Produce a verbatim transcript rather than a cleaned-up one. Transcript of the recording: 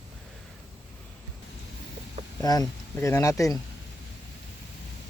Yan, lagay na natin.